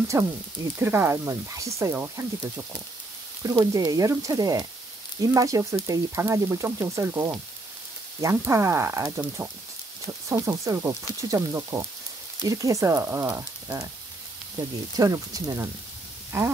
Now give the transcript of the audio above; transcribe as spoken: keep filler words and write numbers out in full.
엄청 들어가면 맛있어요. 향기도 좋고. 그리고 이제 여름철에 입맛이 없을 때 이 방아잎을 쫑쫑 썰고 양파 좀 송송 썰고 부추 좀 넣고 이렇게 해서 어, 어, 저기 전을 부치면은 아.